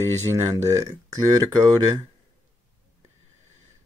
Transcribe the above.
Je zien aan de kleurencode.